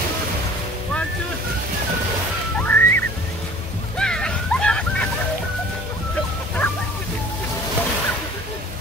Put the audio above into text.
One, two.